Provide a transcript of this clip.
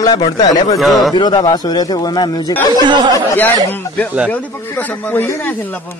भुण त हाले, जो विरोधाभास होइरहेको थियो, उइमा म्युजिक। यार, बेहुली पक्ष कोही नाइ थिन।